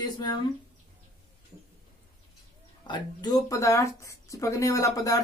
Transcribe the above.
इसमें हम जो पदार्थ चिपकने वाला पदार्थ।